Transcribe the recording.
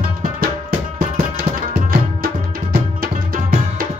(no speech)